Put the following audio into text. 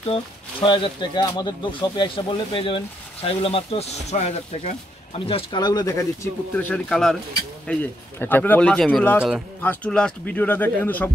6000 টাকা। আমাদের শপে এসে বললে পেয়ে যাবেন শাড়িগুলো মাত্র 6000 টাকা। আমি জাস্ট কালারগুলো দেখা দিচ্ছি, প্রত্যেকটা শাড়ি কালার। এই যে আপনারা first to last ভিডিওটা দেখলে কিন্তু সব।